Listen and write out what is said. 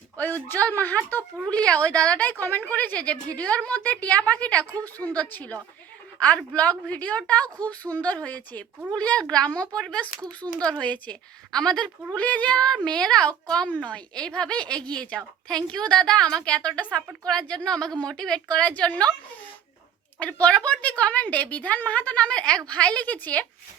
ওই উজ্জ্বল মাহাতো পুরুলিয়া, ওই দাদাটাই কমেন্ট করেছে যে ভিডিওর মধ্যে টিয়া পাখিটা খুব সুন্দর ছিল আর ব্লগ ভিডিওটাও খুব সুন্দর হয়েছে, পুরুলিয়ার গ্রাম্য পরিবেশ খুব সুন্দর হয়েছে, আমাদের পুরুলিয়া জেলার মেয়েরাও কম নয়, এইভাবেই এগিয়ে যাও। Thank you দাদা, আমাকে এতটা সাপোর্ট করার জন্য, আমাকে মোটিভেট করার জন্য। এর পরবর্তী কমেন্টে বিধান মাহাতো নামের এক ভাই লিখেছে,